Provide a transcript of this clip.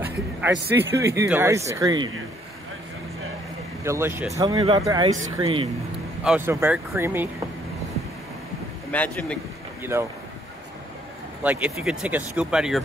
I see you eating ice cream. Delicious. Tell me about the ice cream. Oh, so very creamy. Imagine the, you know, like if you could take a scoop out of your